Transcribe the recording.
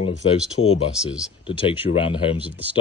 Of those tour buses that takes you around the homes of the stars.